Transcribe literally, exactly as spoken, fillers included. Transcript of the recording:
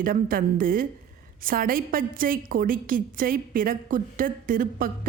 இடம் தந்து சடைப்பச்சைக் கொடிக்கிச்சைப் பிறக்குற்ற திருப்பக்க.